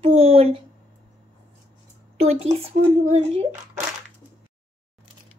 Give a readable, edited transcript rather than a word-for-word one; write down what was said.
Spoon, 2 teaspoon बोल रही हूँ।